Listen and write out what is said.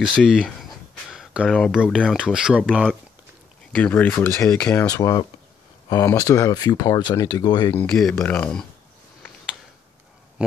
You see, got it all broke down to a strut block, getting ready for this head cam swap. I still have a few parts I need to go ahead and get, but